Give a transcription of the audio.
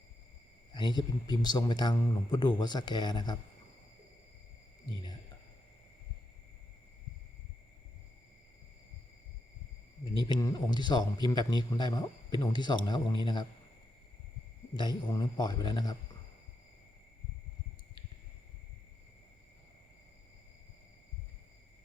อันนี้จะเป็นพิมพ์ทรงไปทางหลวงพ่อดูวัดสะแกนะครับ นี่นะ อันนี้เป็นองค์ที่สองพิมพ์แบบนี้ผมได้มาเป็นองค์ที่สองนะครับองค์นี้นะครับ ได้องค์นึงปล่อยไปแล้วนะครับ